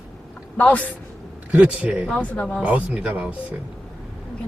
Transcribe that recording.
마우스. 그렇지. 마우스다, 마우스. 마우스입니다, 마우스.